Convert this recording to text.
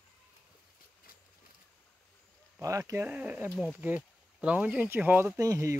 Parque é bom, porque para onde a gente roda tem rio.